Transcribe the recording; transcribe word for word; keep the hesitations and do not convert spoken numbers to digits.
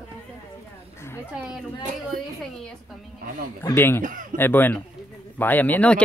Le echan en el ombligo, dicen, y eso también es. Bien, es bueno. Vaya, no, es que